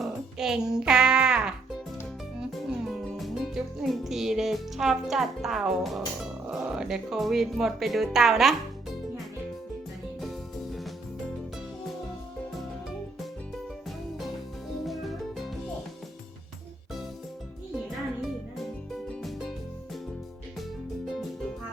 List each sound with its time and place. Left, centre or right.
0.0 s music: centre
3.2 s speech: centre
14.8 s music: centre
17.7 s music: centre